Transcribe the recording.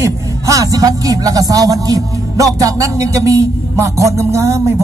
ບ 50,000 ກີບ ແລ້ວກໍ 20,000 ກີບ. ນອກຈາກນັ້ນຍັງຈະມີໝາກຄອນງາມໆໃຫ້